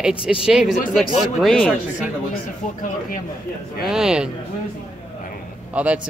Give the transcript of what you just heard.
It's a shame because it looks green. Man. Oh, that's